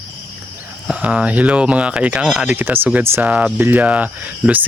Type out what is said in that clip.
Hello, mga kaikang, adi kita sugad sa Villa Lucia.